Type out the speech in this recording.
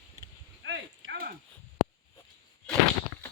Hei, kawan.